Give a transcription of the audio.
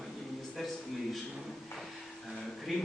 І міністерськими рішеннями. Крім